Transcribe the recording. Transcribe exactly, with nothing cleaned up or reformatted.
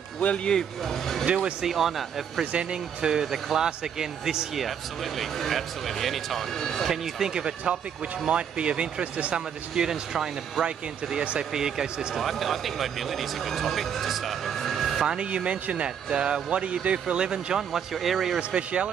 Will you do us the honour of presenting to the class again this year? Absolutely, absolutely, anytime. Can you think of a topic which might be of interest to some of the students trying to break into the S A P ecosystem? Well, I, th I think mobility is a good topic to start with. Funny you mention that. Uh, what do you do for a living, John? What's your area of speciality?